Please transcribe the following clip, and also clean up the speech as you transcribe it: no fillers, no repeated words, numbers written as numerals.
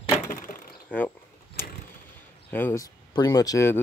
Yep. Yeah, that's pretty much it.